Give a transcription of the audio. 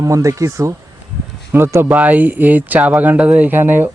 সম্বন্ধে কিছু। মূলত ভাই এই চা বাগানটাতে এখানে।